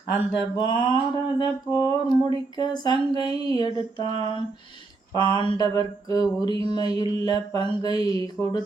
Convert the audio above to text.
அந்த பாரத போர் முடிக்க சங்கை எடுத்தான். பாண்டவர்க்கு உரிமையுள்ள பங்கை.